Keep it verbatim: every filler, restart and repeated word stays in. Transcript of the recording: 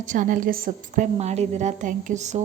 ಚಾನಲ್ಗೆ ಸಬ್ಸ್ಕ್ರೈಬ್ ಮಾಡಿದ್ದೀರಾ, thank you so.